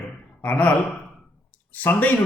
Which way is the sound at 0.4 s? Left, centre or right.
Left.